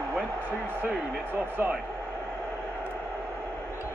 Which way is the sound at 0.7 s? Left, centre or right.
Right.